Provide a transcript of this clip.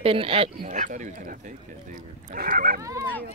Been at. No, I thought he was going to take it. They were kind of crowding.